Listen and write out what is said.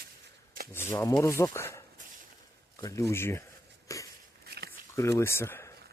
Заморозок. Калюжі вкрилися.